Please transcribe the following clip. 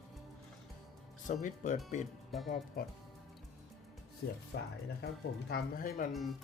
สวิตช์เปิดปิดแล้วก็พอร์ต เสียบสายนะครับ ผมทำให้มัน